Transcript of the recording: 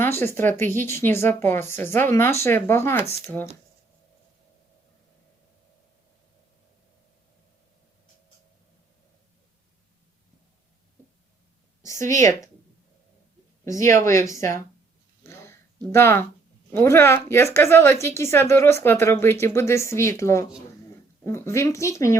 Наші стратегічні запаси, за наше багатство. Світ з'явився. Да. Ура! Я сказала, тільки сяду розклад робити, і буде світло. Вімкніть мені.